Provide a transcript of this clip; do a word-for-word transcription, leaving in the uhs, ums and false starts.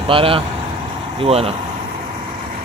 Para. Y bueno.